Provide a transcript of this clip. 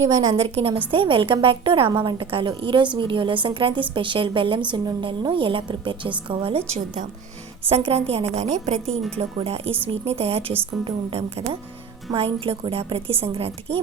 Everyone, అందరికీ నమస్తే. Welcome back to Rama వంటకాలు. ఈరోజు వీడియోలో సంక్రాంతి స్పెషల్ బెల్లం సున్నుండలను ఎలా ప్రిపేర్ చేసుకోవాలో చూద్దాం. సంక్రాంతి అనగానే ప్రతి ఇంట్లో కూడా ఈ స్వీట్ని తయారు చేసుకుంటూ ఉంటాం కదా. మా ఇంట్లో కూడా ప్రతి సంక్రాంతికి